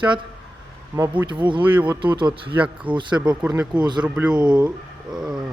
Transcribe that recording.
Мабуть, вугли отут, от, як у себе в курнику, зроблю.